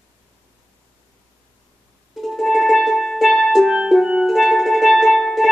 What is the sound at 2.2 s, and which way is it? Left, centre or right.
Music, centre.